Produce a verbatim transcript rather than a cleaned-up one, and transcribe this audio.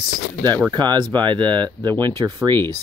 That were caused by the, the winter freeze.